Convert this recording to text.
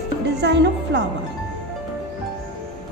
Design of flower.